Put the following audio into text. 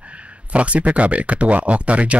Fraksi PKB Ketua Oktarija.